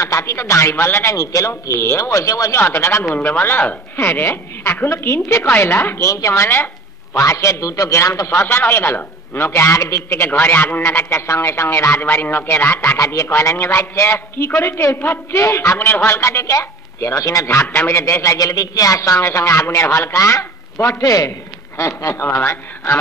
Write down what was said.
তাতে তো দাঁড়ি পাল্লাটা নিতে এলাম, কে বসে বসে অত টাকা গুনবে বলো? হ্যাঁ রে, এখনো কিনছে কয়লা? কিনছে মানে, পাশে দুটো গ্রাম তো শ্মশান হয়ে গেল। লোকে একদিক থেকে ঘরে আগুন লাগাচ্ছে, সঙ্গে সঙ্গে রাজবাড়ির লোকেরা টাকা দিয়ে কয়লা নিয়ে যাচ্ছে। কি করে টের পাচ্ছে? আগুনের হলকা দেখে। কেরোসিনের ঝাপটা মেরে দেশলাই জেলে দিচ্ছে, আর সঙ্গে সঙ্গে আগুনের হলকা। বটে। মামা।